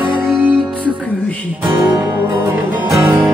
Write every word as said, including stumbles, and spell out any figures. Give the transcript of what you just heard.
りつく人。